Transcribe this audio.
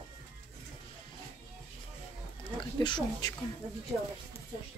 Капюшончиком.